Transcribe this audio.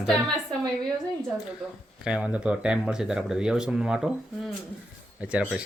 આમાં સમય વયો જાય ને જાજો તો. કાંઈ વાંધો, ટાઈમ મળશે ત્યારે આપણે જઈ આવીશું માટો. અત્યારે આપણે.